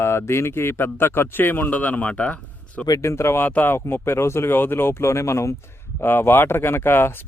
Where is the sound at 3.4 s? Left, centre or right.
Left.